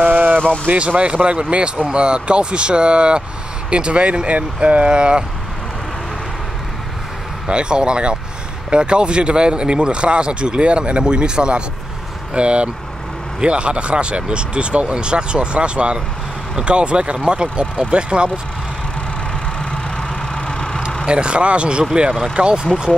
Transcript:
Want deze wei gebruiken we het meest om kalfjes in te weiden en nou, ik ga wel aan de kant. Kalfjes in te weiden en die moeten gras natuurlijk leren. En dan moet je niet van dat hele harde gras hebben. Dus het is wel een zacht soort gras waar een kalf lekker makkelijk op wegknabbelt. En de grazen is ook leren. Want een kalf moet gewoon.